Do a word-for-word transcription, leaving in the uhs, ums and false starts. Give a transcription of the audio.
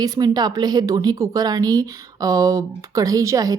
वीस मिनटं आपले हे दोन्ही कुकर आणि कढई जी आहे.